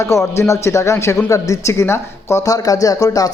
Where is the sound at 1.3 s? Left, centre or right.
Left.